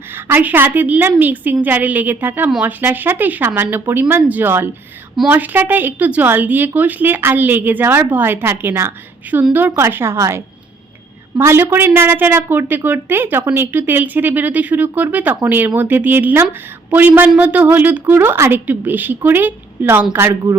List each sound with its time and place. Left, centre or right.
0.3 s speech: right
10.2 s a woman's voice: right
11.3 s speech: right